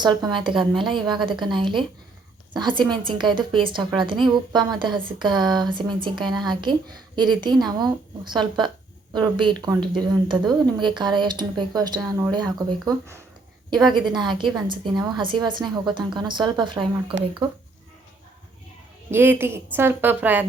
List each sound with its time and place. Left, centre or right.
0.0 s a woman's voice: centre
19.1 s speech: centre